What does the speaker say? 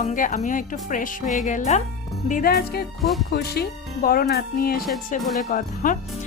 সঙ্গে আমিও একটু ফ্রেশ হয়ে গেলাম। দিদা আজকে খুব খুশি, বড় নাতনি এসেছে বলে কথা।